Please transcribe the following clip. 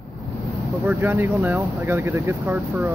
But we're at Giant Eagle now. I gotta get a gift card for